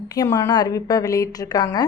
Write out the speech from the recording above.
முக்கியமான அறிவிப்பை வெளியிட்டிருக்காங்க.